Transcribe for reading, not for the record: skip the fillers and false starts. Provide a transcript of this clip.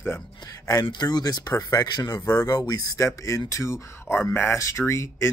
Them. And through this perfection of Virgo, we step into our mastery.